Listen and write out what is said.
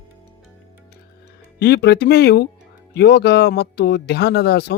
ಈ ಪ್ರತಿಮೆಯು ಯೋಗ ಮತ್ತು ಧ್ಯಾನದ.